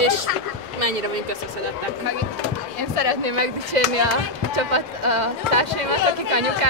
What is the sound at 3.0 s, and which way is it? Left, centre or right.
Speech, right.